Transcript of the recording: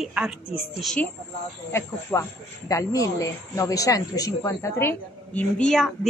Artistici, ecco qua, dal 1953 in via.